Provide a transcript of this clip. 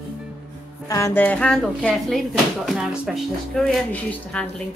And they're handled carefully because we've got now a specialist courier who's used to handling.